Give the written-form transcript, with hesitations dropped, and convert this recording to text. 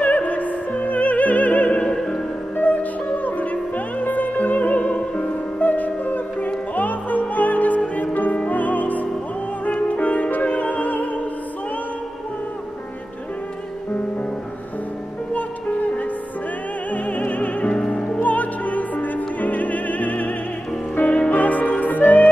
Can I say? What is the thing I must say? What can I say? What is the thing I must say?